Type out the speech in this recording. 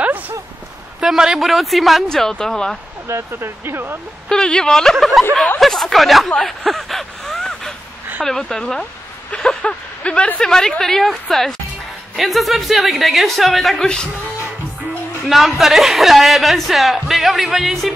To je Marie budoucí manžel tohle. Ne, to není on. To není on. Škoda. A nebo tenhle? Vyber si, Marie, kterýho chceš. Jen co jsme přijeli k Degešovi, tak už nám tady hraje naše nejoblíbenější.